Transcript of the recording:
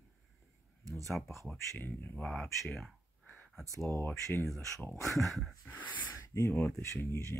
Ну, запах вообще, от слова вообще не зашел. И вот еще нижняя.